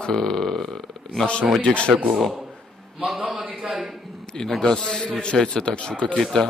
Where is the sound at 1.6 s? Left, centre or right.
Left.